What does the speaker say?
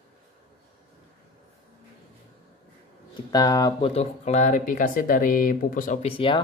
Kita butuh klarifikasi dari Pupus Official.